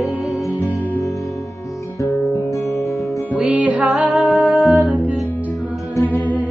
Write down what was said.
We had a good time.